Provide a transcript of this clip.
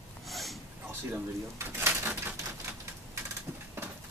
I'll see it on video.